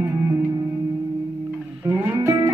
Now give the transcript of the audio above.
(no speech)